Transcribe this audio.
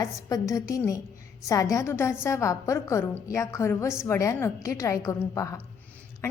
याच पद्धतीने साध्या दुधाचा वापर करून या खरवस वड्या नक्की ट्राय करून पहा.